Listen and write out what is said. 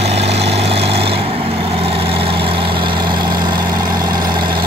(no speech)